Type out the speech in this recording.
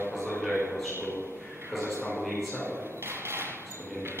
Поздравляю вас, что Казахстан был инициатором. Господин.